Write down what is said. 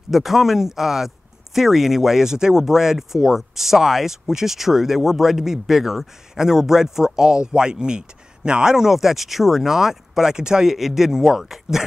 The common theory anyway is that they were bred for size, which is true. They were bred to be bigger, and they were bred for all white meat. Now, I don't know if that's true or not, but I can tell you it didn't work.